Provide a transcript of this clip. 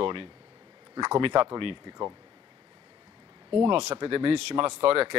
Il Comitato Olimpico. Uno, sapete benissimo la storia, che